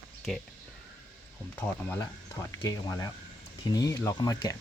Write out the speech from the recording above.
เกะ ผมถอดออกมาแล้ว ถอดเกะออกมาแล้ว ทีนี้เราก็มาแกะ